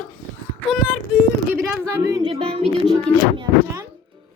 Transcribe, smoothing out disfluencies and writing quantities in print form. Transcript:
Bunlar büyüyünce, biraz daha büyüyünce ben video çekeceğim zaten.